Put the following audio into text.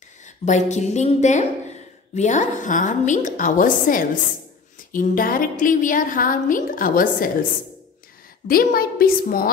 By killing them, we are harming ourselves. Indirectly, we are harming ourselves. They might be small.